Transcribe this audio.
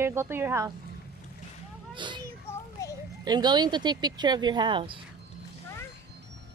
Here, go to your house. Where are you going? I'm going to take picture of your house. Huh?